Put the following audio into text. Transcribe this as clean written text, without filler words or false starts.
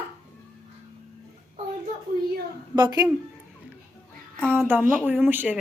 Orada uyuyor. Bakayım. Aa, Damla uyumuş, evet.